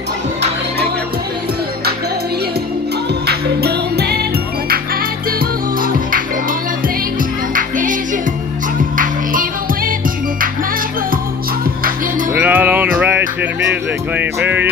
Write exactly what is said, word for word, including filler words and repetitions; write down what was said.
No matter what I do, all I think about is you. Even when I'm with my boo, you know We're not on the right to the music, clean. Very.